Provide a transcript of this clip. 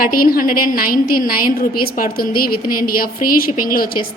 1399 rupees పడుతుంది. With in India free షిప్పింగ్లో వచ్చేస్తుంది.